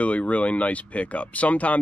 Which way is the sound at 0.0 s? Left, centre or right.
Left.